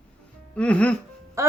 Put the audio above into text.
Mm-hmm.